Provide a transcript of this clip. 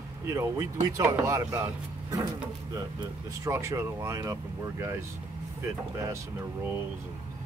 You know, we talk a lot about the structure of the lineup and where guys fit best in their roles. And